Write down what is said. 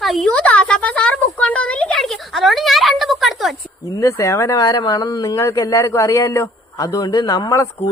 അയ്യോ, Dasappa sir book കൊണ്ടുവന്നില്ലെങ്കിൽ അടിക്കും. അതുകൊണ്ട് ഞാൻ രണ്ട് ബുക്ക് എടുത്തു വെച്ചു. ഇന്ന് സേവനവാരമാണെന്ന് നിങ്ങൾക്ക് എല്ലാവർക്കും അറിയാലോ. അതുകൊണ്ട് നമ്മളെ സ്കൂൾ.